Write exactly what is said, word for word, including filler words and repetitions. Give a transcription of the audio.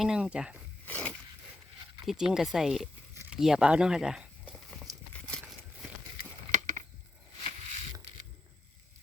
นึงจ้ะ ที่จริงก็ใส่ เหยียบเอาเนาะค่ะจ้ะ